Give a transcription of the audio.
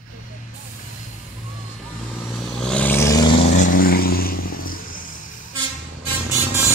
(no speech)